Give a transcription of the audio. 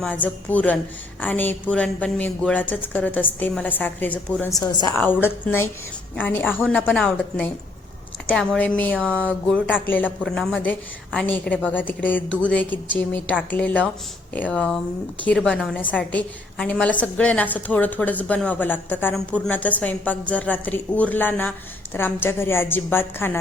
माझं पुरण. आणि पुरण पण मी गुळाचंच करत असते. मला साखरेचं पुरण सहसा आवडत नाही आणि आहोंना पण आवडत नाही, त्यामुळे मी गूळ टाकलेला पुरणामध्ये. आणि इकडे बघा, तिकडे दूध आहे की जे मी टाकलेलं खीर बनवण्यासाठी. आणि मला सगळे ना असं थोडं थोडंच बनवावं लागतं, कारण पुरणाचा स्वयंपाक जर रात्री उरला ना तर आमच्या घरी अजिबात खाणार.